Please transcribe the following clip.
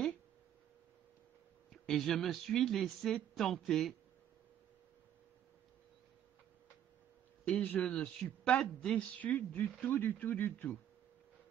Et je me suis laissée tenter. Et je ne suis pas déçue du tout, du tout, du tout.